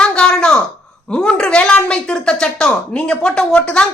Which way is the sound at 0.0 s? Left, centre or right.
Centre.